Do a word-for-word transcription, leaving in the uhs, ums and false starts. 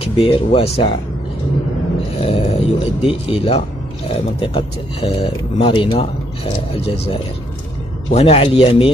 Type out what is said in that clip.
كبير واسع يؤدي إلى منطقة مارينا الجزائر. وهنا على اليمين.